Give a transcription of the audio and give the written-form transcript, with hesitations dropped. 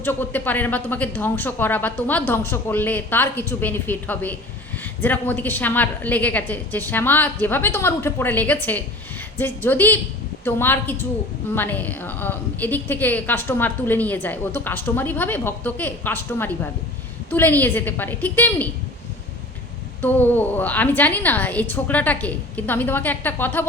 করতে পারে না, বা তোমাকে ধ্বংস করা বা তোমার ধ্বংস করলে তার কিছু বেনিফিট হবে। যেরকম ওদিকে শ্যামার লেগে গেছে, যে শ্যামা যেভাবে তোমার উঠে পড়ে লেগেছে, যে যদি তোমার কিছু মানে এদিক থেকে কাস্টমার তুলে নিয়ে যায়, ও তো কাস্টমারই ভাবে, ভক্তকে কাস্টমারই ভাবে তুলে নিয়ে যেতে পারে, ঠিক তেমনি। তো আমি জানি না এই ছোকরাটাকে, কিন্তু আমি তোমাকে একটা কথা।